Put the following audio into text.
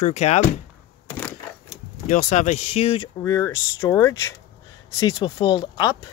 Crew cab. You also have a huge rear storage. Seats will fold up.